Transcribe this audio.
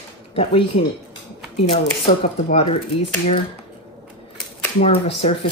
That way you can, you know, soak up the water easier. It's more of a surface.